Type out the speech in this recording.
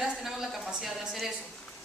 Tenemos la capacidad de hacer eso.